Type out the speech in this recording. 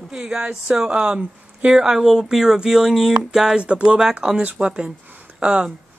Okay, you guys, so here I will be revealing you guys the blowback on this weapon.